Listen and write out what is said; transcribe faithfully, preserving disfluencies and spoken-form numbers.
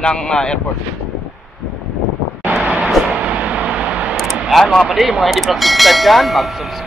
Ng uh, airport. Yan mga padi, mga hindi pa subscribe dyan, mag-subscribe.